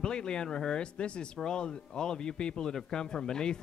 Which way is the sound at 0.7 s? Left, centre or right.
Left.